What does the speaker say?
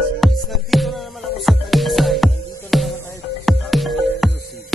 Guys, nandito na naman ako sa Talisay. Nandito na naman tayo.